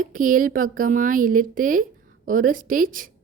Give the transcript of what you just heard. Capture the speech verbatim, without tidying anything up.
கீழ் பக்கமாக இழுத்து ஒரு ஸ்டிச்.